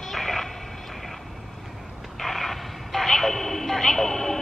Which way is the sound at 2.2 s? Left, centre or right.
Centre.